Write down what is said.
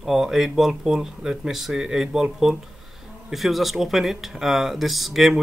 Or 8 ball pool. Let me see 8 ball pool. If you just open it, this game.